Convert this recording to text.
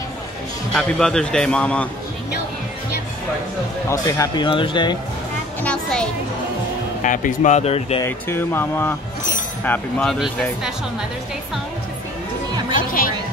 Happy Mother's Day, Mama. No. Yep. I'll say Happy Mother's Day. And I'll say Happy Mother's Day to Mama. Okay. Happy Mother's Day. A special Mother's Day song to sing to me? I'm ready for it.